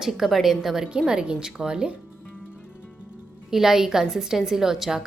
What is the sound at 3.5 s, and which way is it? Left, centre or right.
A woman's voice, centre.